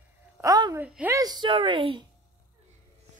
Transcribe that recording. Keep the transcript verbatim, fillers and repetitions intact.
of history.